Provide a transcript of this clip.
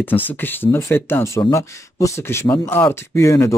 Sıkıştığını, FED'den sonra bu sıkışmanın artık bir yöne doğru